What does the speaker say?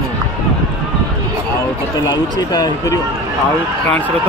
ଆଉ ତତେ ଲାଗୁଛି ଏଇଟା ହେଇପାରିବ? ଆଉ ଫ୍ରାନ୍ସର ତ।